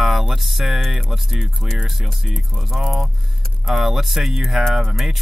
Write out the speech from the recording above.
Let's do clear CLC, close all. Let's say you have a matrix.